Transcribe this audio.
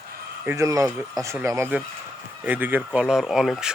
এই জন্য আসলে আমাদের এদিকের কলার অনেক।